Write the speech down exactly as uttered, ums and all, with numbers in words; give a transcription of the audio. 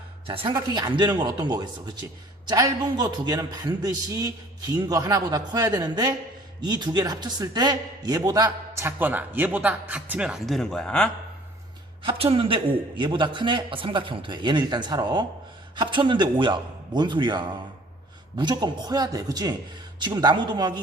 자, 삼각형이 안 되는 건 어떤 거겠어? 그치? 짧은 거 두 개는 반드시 긴 거 하나보다 커야 되는데 이 두 개를 합쳤을 때 얘보다 작거나 얘보다 같으면 안 되는 거야. 합쳤는데 오, 얘보다 크네? 어, 삼각형 돼. 얘는 일단 살아. 합쳤는데 오야. 뭔 소리야. 무조건 커야 돼. 그치? 지금 나무 도막이.